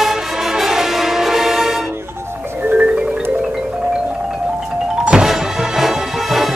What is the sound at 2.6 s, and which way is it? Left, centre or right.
Music, right.